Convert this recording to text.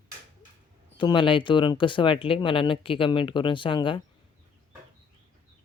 तुम्हाला हे तोरण कसं वाटले मला नक्की कमेंट करून सांगा.